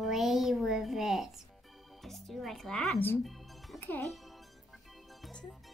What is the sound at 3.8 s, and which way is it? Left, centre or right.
Speech, left.